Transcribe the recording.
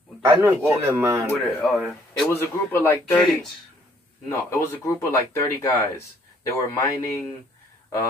I know Chileman. Oh, yeah. It was a group of like 30. Kids. No, it was a group of like 30 guys. They were mining.